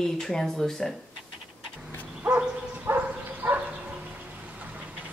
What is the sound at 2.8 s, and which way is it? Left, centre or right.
Bow-wow, right.